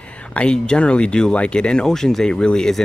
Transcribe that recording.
I generally do like it, and Ocean's 8 really isn't